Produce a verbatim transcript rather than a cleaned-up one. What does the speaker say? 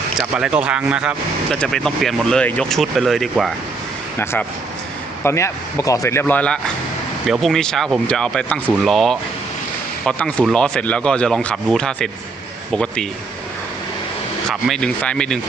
จับอะไรก็พังนะครับ ก็จะเป็นต้องเปลี่ยนหมดเลย ยกชุดไปเลยดีกว่า นะครับ ตอนนี้ประกอบเสร็จเรียบร้อยละ เดี๋ยวพรุ่งนี้เช้าผมจะเอาไปตั้งศูนย์ล้อ พอตั้งศูนย์ล้อเสร็จแล้วก็จะลองขับดูถ้าเสร็จปกติ ขับไม่ดึงซ้ายไม่ดึง